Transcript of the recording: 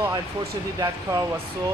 Unfortunately, that car was sold.